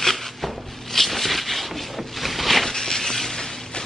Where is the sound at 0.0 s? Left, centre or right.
Centre.